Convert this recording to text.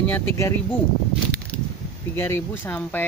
Hanya 3000 sampai.